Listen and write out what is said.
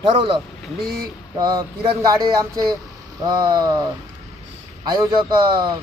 ठरवलं. मी, किरण गाडे आमचे आयोजक.